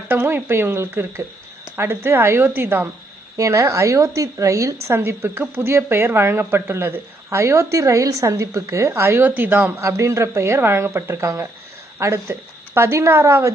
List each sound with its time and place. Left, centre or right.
0.1 s a woman's voice: right
3.3 s a woman's voice: right
9.8 s speech: right